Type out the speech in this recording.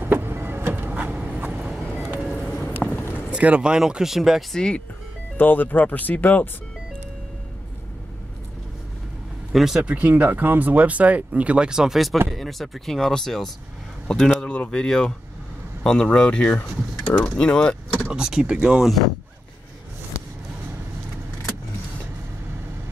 It's got a vinyl cushion back seat with all the proper seat belts. InterceptorKing.com is the website, and you can like us on Facebook at Interceptor King Auto Sales. I'll do another little video on the road here. Or, you know what? I'll just keep it going.